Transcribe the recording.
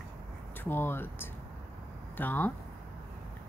Toward down.